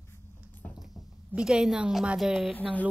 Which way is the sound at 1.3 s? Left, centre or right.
Centre.